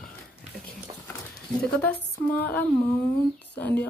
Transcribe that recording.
Okay, so I got that small amount and you.